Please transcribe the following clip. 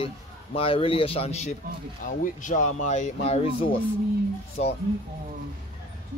relationship and withdraw my resource. So.